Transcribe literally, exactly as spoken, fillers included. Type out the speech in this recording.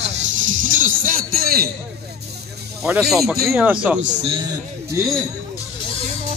Número sete. Olha só, pra criança, ó. Sete.